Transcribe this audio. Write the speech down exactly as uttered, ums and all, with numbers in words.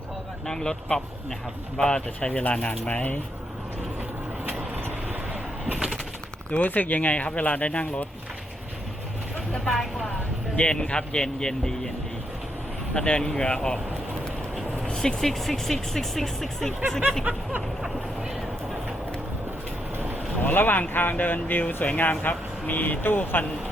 นั่งรถกอล์ฟนะครับ ว่าจะใช้เวลานานไหม รู้สึกยังไงครับ เวลาได้นั่งรถ สบายกว่า เย็นครับ เย็นเย็นดีเย็นดี ถ้าเดินเหงื่อออก ซิกซิกซิกซิกซิกซิกซิกซิกซิกซิกอ๋อระหว่างทางเดินวิวสวยงามครับ มีตู้คอน